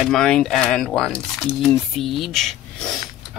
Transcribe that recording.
Mind and one Steam Siege.